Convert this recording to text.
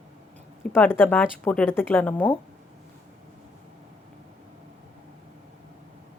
இப்போ அடுத்த பேட்ச் போட்டு எடுத்துக்கலாம் நம்ம.